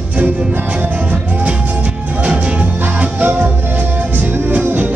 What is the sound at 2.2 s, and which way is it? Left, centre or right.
Music, right.